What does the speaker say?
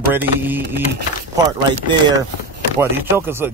Bready part right there. Boy, these jokers look